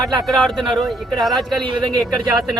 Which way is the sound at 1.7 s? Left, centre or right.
Right.